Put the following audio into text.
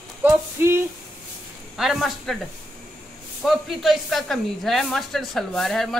Coffee और mustard, coffee तो इसका कमीज है, मस्टर्ड सलवार है।